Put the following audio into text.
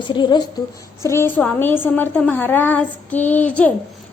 श्रीरस्तु. श्री स्वामी समर्थ महाराज की जय.